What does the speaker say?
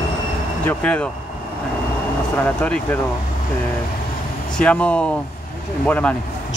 Io credo nel nostro allenatore, credo che siamo in buone mani.